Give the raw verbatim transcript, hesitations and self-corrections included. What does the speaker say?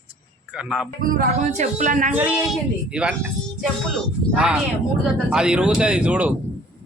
నా నువ్వు రాకుండా చెప్పులు అన్ని అంగడి చేసింది. ఇవన్నీ చెప్పులు దాని మూడు జతలు. అది ఇరుగుతుంది చూడు.